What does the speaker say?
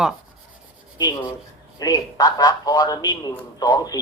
วิ่งเลขปักหลักพอนะมี 1 2 4